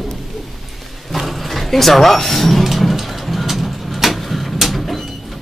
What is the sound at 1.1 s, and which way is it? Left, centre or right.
Speech, centre.